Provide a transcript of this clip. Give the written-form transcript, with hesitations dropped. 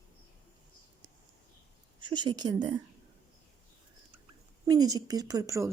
Şu şekilde minicik bir pırpır.